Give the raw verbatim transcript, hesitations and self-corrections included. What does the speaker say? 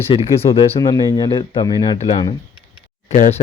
ശരിക്കും സ്വദേശം എന്ന് പറഞ്ഞു കഴിഞ്ഞാൽ തമിഴ്നാട്ടിലാണ്. ക്യാഷ്.